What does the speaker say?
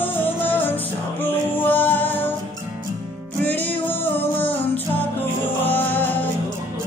Woman, stop a while. Pretty woman, talk a while.